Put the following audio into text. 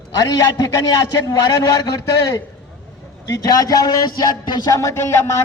आणि या ठिकाणी असे वारंवार घडतंय की ज्या ज्या वेळेस या देशामध्ये या.